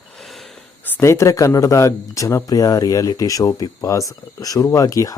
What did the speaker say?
ಸ್ನೇಹಿತರೆ, ಕನ್ನಡದ ಜನಪ್ರಿಯ reality show big boss ಶುರುವಾಗಿ.